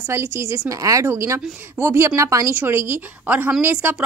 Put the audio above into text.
वाली चीज़ इसमें ऐड होगी ना वो भी अपना पानी छोड़ेगी। और हमने इसका।